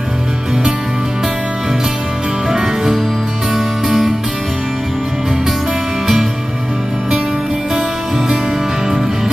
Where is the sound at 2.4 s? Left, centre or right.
Centre.